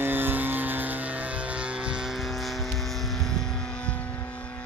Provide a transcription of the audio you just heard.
(no speech)